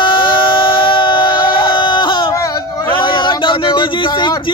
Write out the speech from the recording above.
WDG 6।